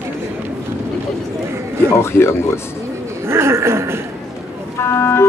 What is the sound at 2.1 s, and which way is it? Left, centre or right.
Speech, left.